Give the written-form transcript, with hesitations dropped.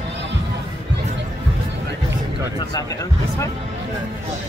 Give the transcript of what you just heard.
Come back out this way.